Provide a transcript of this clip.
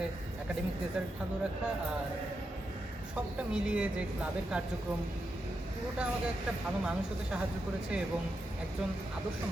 Academic result ভালো রাখা আর সবটা মিলিয়ে যে ক্লাবের কার্যক্রম পুরোটা আমাকে একটা ভালো মানুষ হতে সাহায্য করেছে এবং একজন আদর্শ।